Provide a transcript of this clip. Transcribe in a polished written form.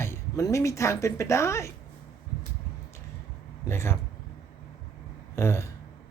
มันไม่มีทางเป็นไปได้ นะครับ